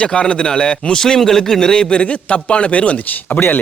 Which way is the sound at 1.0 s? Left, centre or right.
Centre.